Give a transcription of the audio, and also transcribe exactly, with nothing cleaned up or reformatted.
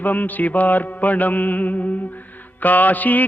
శివార్పణం. Kashi.